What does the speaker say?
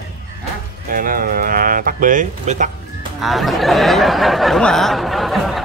Hả? Nó là tắc bế, bế tắc. À, tắc bế. Đúng rồi hả?